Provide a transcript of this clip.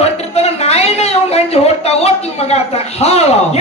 ಹೊಂಟಿರ್ತಾನ, ನಾಯಿನೇ ಇವಂಗ ಹಂಜಿ ಹೊಡ್ತಾವ ಓದ್ತೀವಿ ಮಗ ಆತ. ಹೌದು.